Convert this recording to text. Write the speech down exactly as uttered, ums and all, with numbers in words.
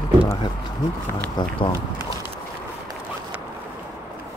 Minkälainen tää tanko?